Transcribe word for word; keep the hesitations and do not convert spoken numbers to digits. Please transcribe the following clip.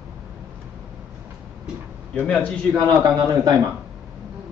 有没有继续看到刚刚那个代码？